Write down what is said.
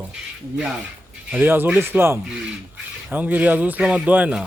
রিয়াজুল ইসলাম। এখন কি রিয়াজুল ইসলাম আর দোয় না?